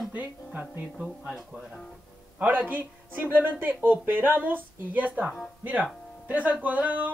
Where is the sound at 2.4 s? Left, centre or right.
Right.